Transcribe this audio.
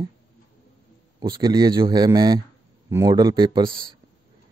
उसके लिए जो है मैं मॉडल पेपर्स।